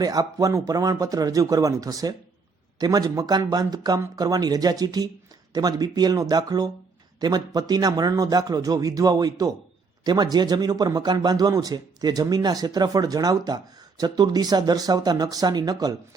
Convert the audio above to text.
આપવાનું પ્રમાણપત્ર રજૂ કરવાનું થશે. તેમજ મકાન બાંધકામ કરવાની રજા ચીઠી, તેમજ બીપીએલનો દાખલો, તેમજ પતિના મરણનો દાખલો જો વિધવા હોય તો, તેમજ જે જમીન ઉપર મકાન બાંધવાનું છે તે જમીનના ક્ષેત્રફળ જણાવતા ચતુર્દિશા દર્શાવતા નકશાની નકલ.